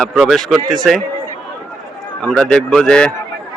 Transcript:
প্রবেশ করতেছে। আমরা দেখব যে।